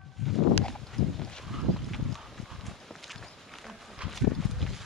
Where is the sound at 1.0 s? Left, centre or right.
Centre.